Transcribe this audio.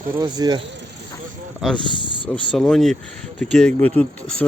Корозія, а в салоні таке, якби тут.